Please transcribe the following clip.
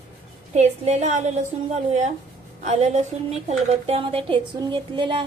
ठेचलेलं आलं लसूण घालूया. आलं लसूण मी खलबत्त्यामध्ये ठेचून घेतलेलं आहे.